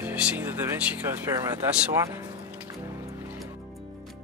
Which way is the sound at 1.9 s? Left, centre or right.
Centre.